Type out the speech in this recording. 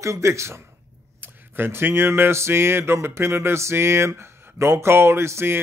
Conviction. Continue in their sin, don't repent of their sin, don't call their sin.